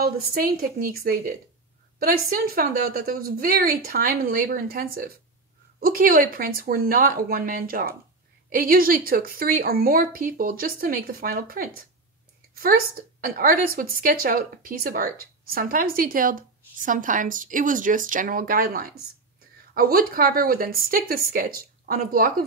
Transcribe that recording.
The same techniques they did. But I soon found out that it was very time and labor intensive. Ukiyoe prints were not a one-man job. It usually took 3 or more people just to make the final print. First, an artist would sketch out a piece of art, sometimes detailed, sometimes it was just general guidelines. A woodcarver would then stick the sketch on a block of